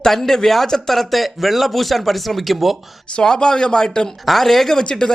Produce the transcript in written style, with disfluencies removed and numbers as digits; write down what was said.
തൻ്റെ വ്യാജത്തരത്തെ വെള്ളപൂശാൻ പരിശ്രമിക്കുമ്പോൾ സ്വാഭാവികമായിട്ടും ആ രേഖ വെച്ചിട്ട്.